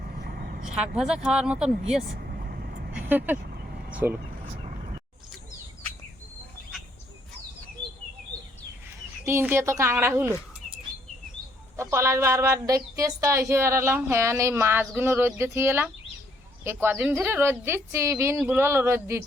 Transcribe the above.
শাক ভাজা খাওয়ার মতন হয়েছে। চলো। তিনটে তো কাঁকড়া হলো। তো পলাশ বারবার দেখতেস, তা এসে বেড়ালাম। হ্যাঁ, এই মাছগুলো রোদ দিয়ে থুয়ে এলাম। এই কদিন ধরে রোদ দিচ্ছি, বিন বুলল রোদ দিচ্ছি।